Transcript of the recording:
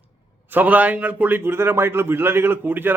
സമുദായങ്ങൾക്കുള്ളിൽ ഗുരുതരമായിട്ടുള്ള വിള്ളലുകൾ കൂടിച്ചേരാൻ.